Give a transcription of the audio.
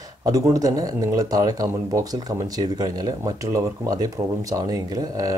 അതുകൊണ്ട് തന്നെ നിങ്ങൾ താഴെ കമൻറ്റ് ബോക്സിൽ കമൻറ്റ് ചെയ്ത് കഴിഞ്ഞാൽ മറ്റുള്ളവർക്കും അതേ പ്രോബ്ലംസ് ആണെങ്കിൽ.